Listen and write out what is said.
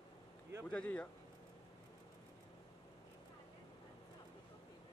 Pooja ji.